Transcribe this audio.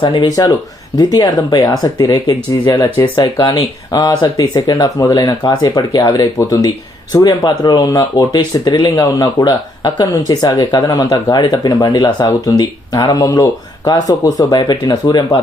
సన్నివేశాలు ద్వితీయార్థంపై ఆసక్తి రేకెత్తించేలా చేస్తాయి. కానీ ఆ ఆసక్తి సెకండ్ హాఫ్ మొదలైన కాసేపటికే ఆవిరైపోతుంది. సూర్యం పాత్రలో ఉన్న ఓ ట్విస్ట్ థ్రిల్లింగ్గా ఉన్నా కూడా అక్కడి నుంచి సాగే కథనమంతా గాడి తప్పిన బండిలా సాగుతుంది. ఆరంభంలో కాస్తో కూస్తో భయపెట్టిన సూర్యం పాత్ర.